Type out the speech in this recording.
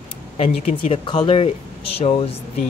And you can see the color shows the